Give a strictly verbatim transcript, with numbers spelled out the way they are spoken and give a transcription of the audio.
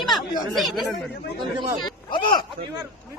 See, this-